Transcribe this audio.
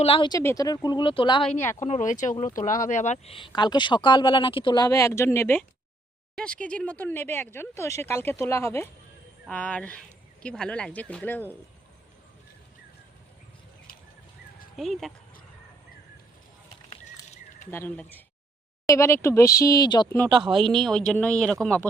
তোলা হয়েছে, ভেতরের কুলগুলো তোলা হয়নি, এখনও রয়েছে, ওগুলো তোলা হবে আবার কালকে সকালবেলা নাকি তোলা হবে। একজন নেবে, 50 কেজির মতন নেবে একজন, তো সে কালকে তোলা হবে। আর কি ভালো লাগছে কুলগুলো, এই দেখো দারুণ লাগছে। এবার একটু বেশি যত্নটা হয়নি, ওই জন্যই এরকম অবস্থা।